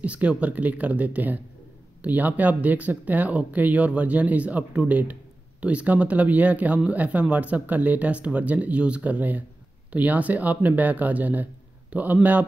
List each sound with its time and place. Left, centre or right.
0.0 s speech: centre